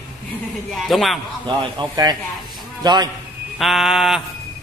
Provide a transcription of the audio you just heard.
Dạ, đúng không? Rồi ok. Dạ, rồi.